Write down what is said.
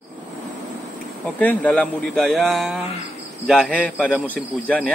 Oke, dalam budidaya jahe pada musim hujan ya.